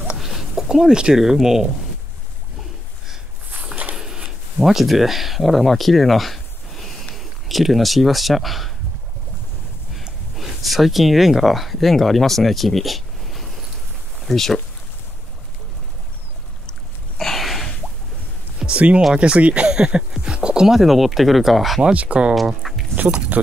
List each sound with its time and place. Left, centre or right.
0.2 s speech: centre
3.9 s a sound: centre
4.6 s speech: centre
10.3 s speech: centre
17.2 s a sound: centre
18.6 s a sound: right
19.1 s speech: right
20.6 s speech: centre
21.9 s speech: right
22.3 s speech: centre
22.9 s speech: right